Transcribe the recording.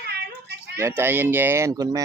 เดี๋ยวใจเย็นๆ คุณแม่